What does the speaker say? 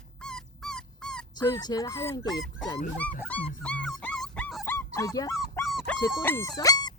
제일 하얀 게 예쁘지 않니? 저기야? 제 꼬리 있어?